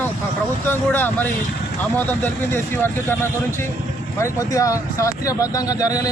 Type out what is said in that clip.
ప్రభుత్వం కూడా మరి ఆమోదం తెలిపింది ఎస్సీ వర్గీకరణ గురించి. మరి కొద్దిగా శాస్త్రీయబద్ధంగా జరగలేదు.